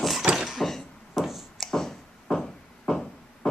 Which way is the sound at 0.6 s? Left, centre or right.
Centre.